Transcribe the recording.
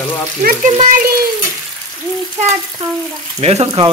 चलो आप मैं तुम्हारी साथ खाऊंगा। मेरे साथ खाओ।